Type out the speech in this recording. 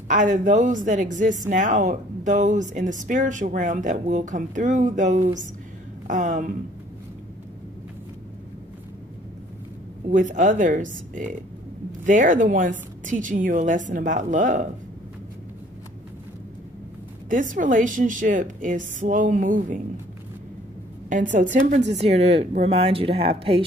Either those that exist now, those in the spiritual realm that will come through, those with others, they're the ones teaching you a lesson about love. This relationship is slow moving. And so Temperance is here to remind you to have patience.